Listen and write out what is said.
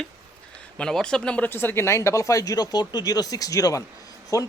మన WhatsApp number వచ్చేసరికి 9550420601. Phone.